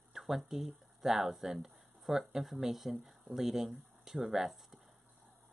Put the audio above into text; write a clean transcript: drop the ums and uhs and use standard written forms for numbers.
20,000 for information leading to arrest.